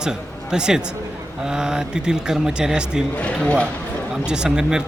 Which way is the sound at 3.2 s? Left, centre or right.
Left.